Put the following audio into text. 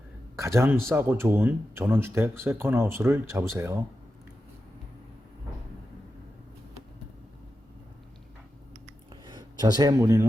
가장 싸고 좋은 전원주택 세컨하우스를 잡으세요. 자세한 문의는